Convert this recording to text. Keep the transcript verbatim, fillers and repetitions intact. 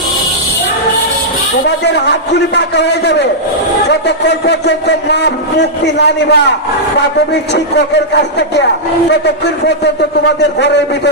তোমাদের হাতগুলি পাকা হয়ে যাবে যতক্ষণ পর্যন্ত মাপ মুক্তি না নিবা প্রাথমিক শিক্ষকের কাছ থেকে, ততক্ষণ পর্যন্ত তোমাদের ঘরের ভিতরে।